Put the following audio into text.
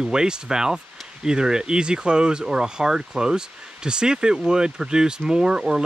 Waste valve, either an easy close or a hard close, to see if it would produce more or